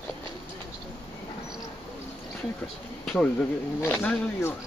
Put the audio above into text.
Hey, Chris. Sorry, did I get in your way? No, you're all right.